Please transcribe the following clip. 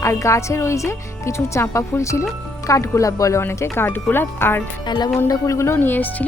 আর গাছের ওই যে কিছু চাঁপা ফুল ছিল, কাঠগোলাপ বলে অনেকে, কাঠগোলাপ আর অ্যালামন্ডা ফুলগুলো নিয়ে এসেছিলো।